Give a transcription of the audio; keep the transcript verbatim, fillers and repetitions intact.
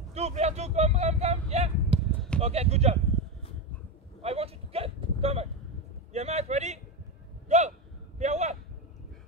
Two, player two, come, come, come. Yeah. Okay, good job. I want you to cut. Come on. Yeah, Matt, ready? Go. Player one.